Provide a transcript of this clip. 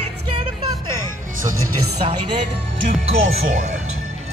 Ain't scared of nothing. So they decided to go for it.